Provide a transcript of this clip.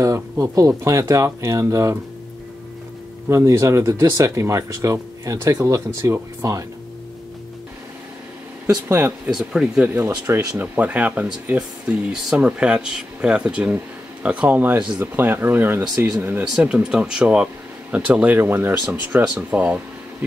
We'll pull a plant out and run these under the dissecting microscope and take a look and see what we find. This plant is a pretty good illustration of what happens if the summer patch pathogen colonizes the plant earlier in the season and the symptoms don't show up until later when there's some stress involved.